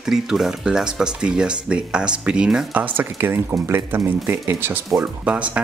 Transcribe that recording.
Triturar las pastillas de aspirina hasta que queden completamente hechas polvo. Vas a